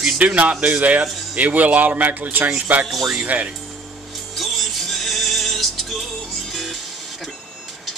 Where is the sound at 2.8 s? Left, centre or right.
Centre.